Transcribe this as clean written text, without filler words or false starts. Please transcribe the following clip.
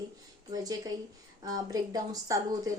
किंवा जे काही ब्रेकडाऊन्स चालू होते.